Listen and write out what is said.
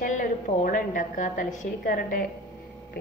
ഒരു പോള ഉണ്ടാക്കുക, തലശ്ശേരിക്കാരുടെ.